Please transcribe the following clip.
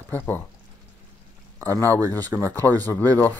Pepper. And now we're just going to close the lid off.